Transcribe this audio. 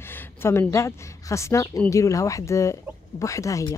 فمن بعد خاصنا نديروا لها واحد بوحدها هي.